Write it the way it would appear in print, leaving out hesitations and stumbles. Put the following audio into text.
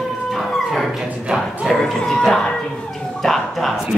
Die, Terry can't die, Terry can't die, ding, ding, da, da.